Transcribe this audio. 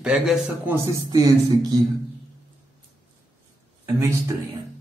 Pega essa consistência aqui. É meio estranha.